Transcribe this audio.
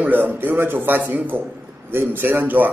良屌咧做發展局，你唔死撚咗啊？